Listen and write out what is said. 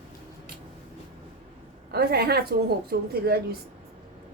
เอามาใส่ห้าสูงหกสูงที่เหลืออยู่